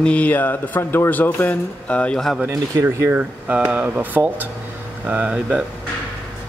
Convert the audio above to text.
The front door is open. You'll have an indicator here of a fault. That